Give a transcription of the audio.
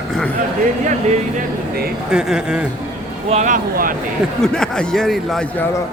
လေဒီကလေဒီနဲ့တူနေ အင်းအင်းအင်း ဟိုကဟိုကနေ ခုနရဲတွေလာရှာတော့။